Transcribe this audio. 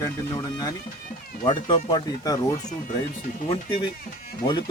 క్యాంటీన్లు ఇవ్వడం కానీ, వాటితో పాటు ఇతర రోడ్స్, డ్రైన్స్ ఇటువంటివి మౌలిక.